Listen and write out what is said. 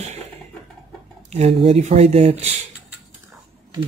And verify that.